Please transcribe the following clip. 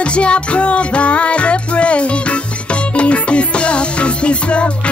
Jah provide the bread. Is this love? Is this love?